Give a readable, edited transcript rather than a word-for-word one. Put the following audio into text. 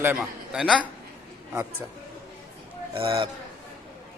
তাই না? আচ্ছা।